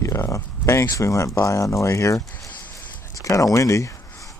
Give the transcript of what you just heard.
Banks we went by on the way here. It's kind of windy.